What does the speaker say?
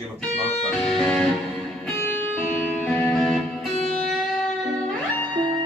שאמא תשמע אותך.